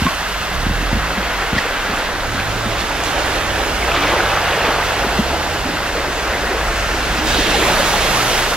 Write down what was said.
(no speech)